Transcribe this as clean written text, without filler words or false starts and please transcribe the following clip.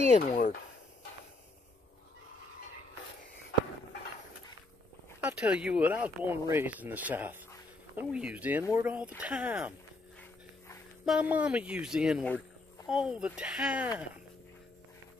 N-word. I tell you what, I was born and raised in the South, and we used the N-word all the time. My mama used the N-word all the time.